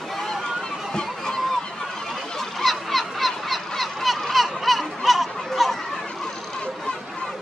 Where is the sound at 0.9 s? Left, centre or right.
Centre.